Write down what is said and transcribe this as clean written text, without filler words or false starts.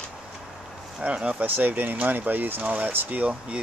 I don't know if I saved any money by using all that steel.